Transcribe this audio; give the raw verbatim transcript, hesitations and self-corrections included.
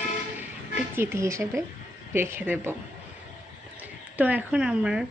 একটা স্মৃতি হিসেবে রেখে দেব। তো এখন আমার।